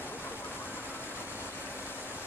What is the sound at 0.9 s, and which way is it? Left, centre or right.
Vehicle, left.